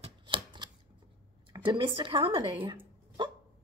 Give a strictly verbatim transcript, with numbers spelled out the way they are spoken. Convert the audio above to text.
Domestic harmony.